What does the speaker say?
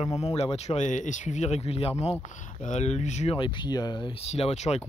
Du moment où la voiture est suivie régulièrement, l'usure, et puis si la voiture est